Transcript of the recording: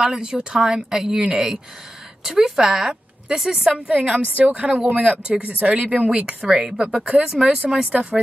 Balance your time at uni. To be fair, this is something I'm still kind of warming up to because it's only been week 3, but because most of my stuff